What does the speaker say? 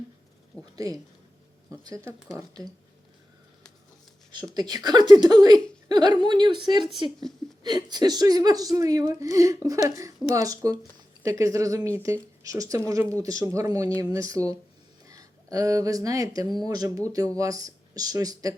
Ух ти, оце так карти. Щоб такі карти дали гармонію в серці. Це щось важливе. Важко таке зрозуміти, що ж це може бути, щоб гармонію внесло. Ви знаєте, може бути у вас щось таке.